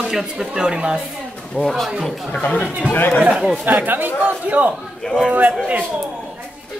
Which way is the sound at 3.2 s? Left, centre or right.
Centre.